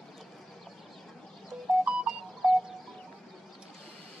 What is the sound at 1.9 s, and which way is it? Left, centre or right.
Music, centre.